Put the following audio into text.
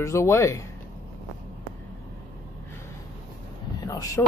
Away. And I'll show